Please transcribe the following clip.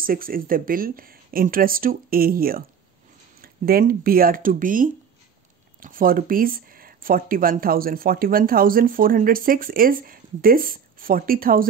Is the bill interest to A here. Then BR to B for rupees 41,000. 41,406 is this 40,000.